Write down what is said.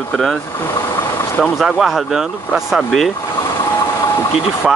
Trânsito. Estamos aguardando para saber o que de fato.